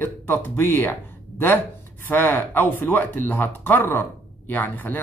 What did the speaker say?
التطبيع ده، أو في الوقت اللي هتقرر، يعني خلينا.